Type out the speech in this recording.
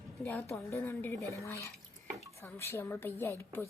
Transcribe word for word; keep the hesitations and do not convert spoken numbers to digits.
ഇതിന്റെ അകത്തുണ്ട് എന്നുണ്ടൊരു ബലമായ സംശയം. നമ്മൾ പയ്യെ അരിപ്പ്.